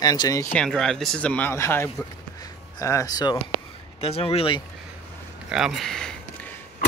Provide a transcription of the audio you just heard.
Engine you can drive. This is a mild hybrid, so it doesn't really.